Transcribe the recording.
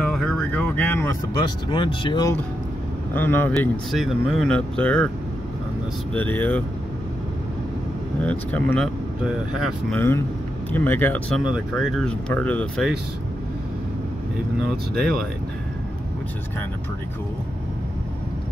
Well, here we go again with the busted windshield. I don't know if you can see the moon up there on this video. It's coming up to half moon. You can make out some of the craters and part of the face, even though it's daylight, which is kind of pretty cool.